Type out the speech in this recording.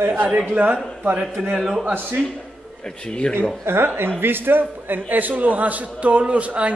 Arreglar para tenerlo así. Exhibirlo. En vista, en eso lo hace todos los años.